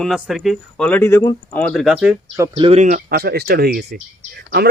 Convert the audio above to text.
নার্সারিতে। অলরেডি দেখুন আমাদের গাছে সব ফ্লেভারিং আসা স্টার্ট হয়ে গেছে। আমরা।